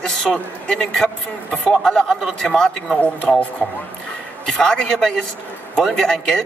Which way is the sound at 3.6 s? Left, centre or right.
Left.